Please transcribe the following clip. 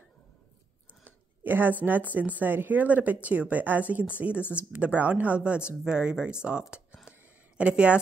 It has nuts inside here a little bit too, but as you can see, this is the brown halva. It's very, very soft. And if you ask